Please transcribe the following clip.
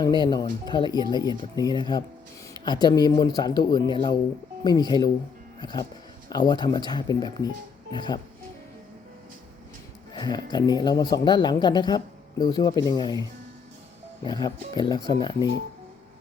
แน่นอนถ้าละเอียดละเอียดแบบนี้นะครับ อาจจะมีมวลสารตัวอื่นเนี่ยเราไม่มีใครรู้นะครับ เอาว่าธรรมชาติเป็นแบบนี้นะครับ กันนี้เรามาส่องด้านหลังกันนะครับ ดูซิว่าเป็นยังไง นะครับ เป็นลักษณะนี้